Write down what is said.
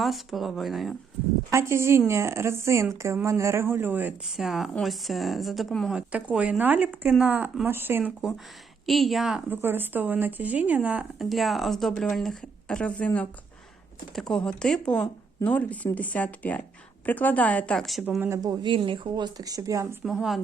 2,5. Натяжіння резинки в мене регулюється ось за допомогою такої наліпки на машинку. І я використовую натяжіння для оздоблювальних резинок такого типу 0,85. Прикладаю так, щоб у мене був вільний хвостик, щоб я змогла.